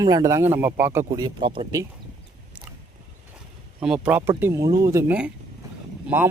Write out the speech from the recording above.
Land தாங்க நம்ம பார்க்கக்கூடிய ப்ராப்பர்ட்டி. நம்ம ப்ராப்பர்ட்டி முழுவதுமே.